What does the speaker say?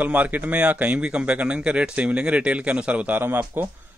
Market में या कहीं भी कंपेयर करने के रेट सही मिलेंगे, रिटेल के अनुसार बता रहा हूँ मैं आपको।